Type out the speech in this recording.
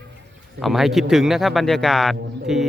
เอามาให้คิดถึงนะครับบรรยากาศที่